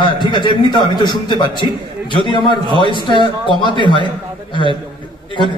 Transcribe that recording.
হ্যাঁ ঠিক আছে, এমনি তো আমি তো শুনতে পাচ্ছি। যদি আমার ভয়েসটা কমাতে হয়।